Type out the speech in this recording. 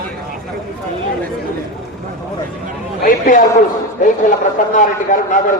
YPR bulls వెల్చెల Prasanna Reddy గారు, నాగర్.